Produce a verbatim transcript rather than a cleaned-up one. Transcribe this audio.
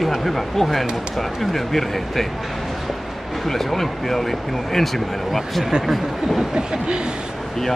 Ihan hyvän puheen, mutta yhden virheen tein. Kyllä se Olympia oli minun ensimmäinen lapseni. Ja